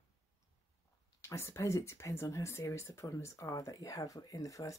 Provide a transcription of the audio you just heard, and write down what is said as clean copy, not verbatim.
I suppose it depends on how serious the problems are that you have in the first